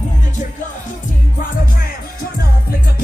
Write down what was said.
Pull the trigger, team crowd around, tryna flick up.